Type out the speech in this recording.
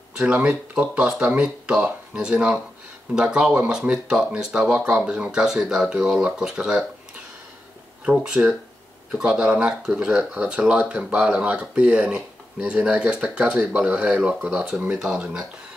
Sillä ottaa sitä mittaa, niin siinä on, mitä kauemmas mitta, niin sitä vakaampi sinun käsi täytyy olla, koska se ruksi, joka täällä näkyy, kun se otat sen laitteen päälle, on aika pieni, niin siinä ei kestä käsi paljon heilua, kun otat sen mitan sinne.